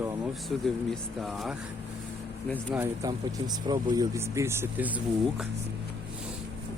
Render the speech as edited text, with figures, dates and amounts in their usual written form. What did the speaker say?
Всюди в містах. Не знаю, там потім спробую збільшити звук.